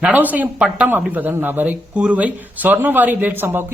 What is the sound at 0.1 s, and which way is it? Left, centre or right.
Speech, right.